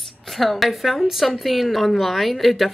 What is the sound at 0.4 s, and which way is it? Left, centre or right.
Speech, centre.